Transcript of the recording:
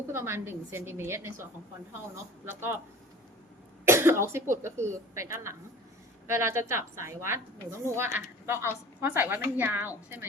ขึ้นประมาณ1เซนติเมตรในส่วนของ frontal เนาะแล้วก็ occiput ก็คือไปด้านหลัง เวลาจะจับสายวัด หนูต้องรู้ว่าอ่ะต้องเอาเพราะสายวัดมันยาวใช่ไหม